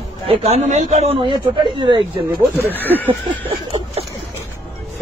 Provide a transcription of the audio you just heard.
એ કાનનું મેલ કાઢવાનું, અહીંયા ચોંટાડી દીધા એક જણને, બહુ સરસ.